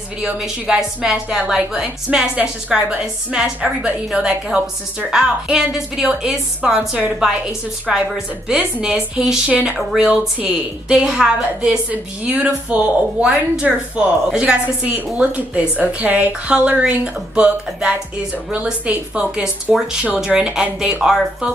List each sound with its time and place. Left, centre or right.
0.2 s a woman's voice: centre